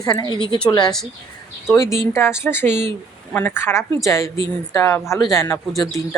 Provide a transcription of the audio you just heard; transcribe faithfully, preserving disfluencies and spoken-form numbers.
এখানে এদিকে চলে আসি। তো ওই দিনটা আসলে সেই মানে খারাপই যায়, দিনটা ভালো যায় না পুজোর দিনটা।